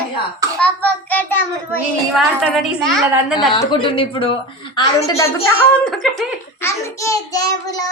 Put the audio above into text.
నేను ఈ వాడతానని వీళ్ళని అందరిని తట్టుకుంటుంది ఇప్పుడు. ఆడుంటే దగ్గుతా ఉంది ఒకటి. అందుకే జేబులో.